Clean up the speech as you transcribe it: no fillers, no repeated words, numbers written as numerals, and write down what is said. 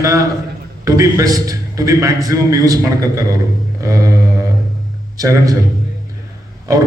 To the best, to the maximum use ಮಾಡ್ಕೋತಾರೆ ಅವರು. Charan sir ಅವ್ರು.